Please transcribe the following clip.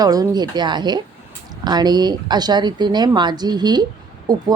तळून घेते आहे. आणि अशा रीतीने माझी ही उपवास.